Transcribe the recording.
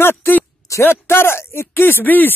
29 76 21 20।